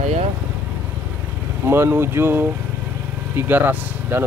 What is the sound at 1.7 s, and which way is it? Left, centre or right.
Speech, right.